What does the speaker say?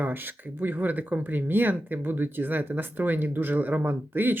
Будуть говорити компліменти, будуть, знаєте, настроєні дуже романтично.